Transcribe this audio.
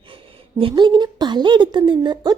ഞങ്ങളിങ്ങനെ പലയിടത്തും നിന്ന്.